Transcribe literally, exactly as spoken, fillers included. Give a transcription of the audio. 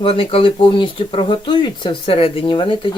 Вони коли повністю проготуються всередині, вони тоді.